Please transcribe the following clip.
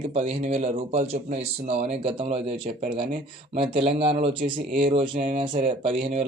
15,000 రూపాయలు చొప్పున ఇస్తున్నామని గతంలో అయితే చెప్పారు. కానీ మన తెలంగాణలో వచ్చేసి ఏ రోజునైనా సరే 15,000.